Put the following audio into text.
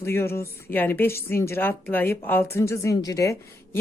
Atlıyoruz. Yani 5 zincir atlayıp 6. zincire.